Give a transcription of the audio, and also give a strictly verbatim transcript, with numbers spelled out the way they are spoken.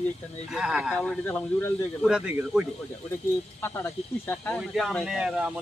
এখানে এই যে একটা অলরেডি দেখলাম যে উড়াল দিয়ে গেল, উড়া দিয়ে গেল, ওইটা ওইটা ওইটা কি পাতাটা কি কুইসা খায়? ওইটা আপনার।